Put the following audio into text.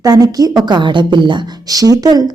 తనకి ఒక ఆడపిల్ల. శీతల్.